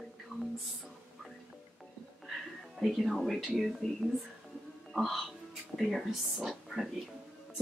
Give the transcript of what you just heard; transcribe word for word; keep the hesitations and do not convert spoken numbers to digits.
God, so pretty. I cannot wait to use these. Oh, they are so pretty.